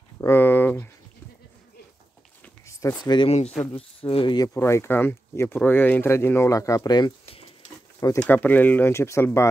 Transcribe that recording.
Stați să vedem unde s-a dus iepuroaica. Iepuroiul a intrat din nou la capre. Uite, caprele încep să-l bată.